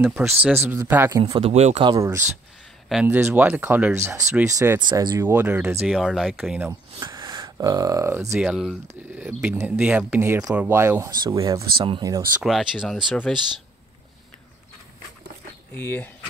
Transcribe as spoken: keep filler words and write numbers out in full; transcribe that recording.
The process of the packing for the wheel covers, and these white colors, three sets as you ordered, they are like, you know, uh, they are been they have been here for a while, so we have some, you know, scratches on the surface here.